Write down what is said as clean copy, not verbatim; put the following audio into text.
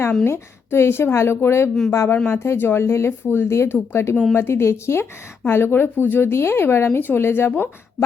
সামনে। তো এসে ভালো করে বাবার মাথায় জল ঢেলে ফুল দিয়ে ধূপকাঠি মোমবাতি দেখিয়ে ভালো করে পুজো দিয়ে এবার আমি চলে যাব।